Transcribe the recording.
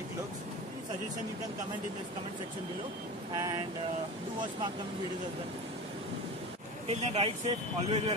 Looks. Any suggestion you can comment in this comment section below, and do watch my upcoming videos as well. Till then, ride safe, always wear.